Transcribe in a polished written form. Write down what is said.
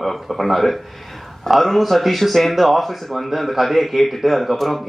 பண்ணாரு. அருணும் சதீஷும் சேர்ந்து ஆஃபீஸுக்கு வந்து அந்த கதையை கேட்டுட்டு அதுக்கப்புறம்.